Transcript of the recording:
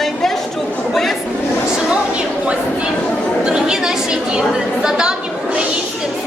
Знайде, що купити. Шановні гості, дорогі наші діти, за давнім українським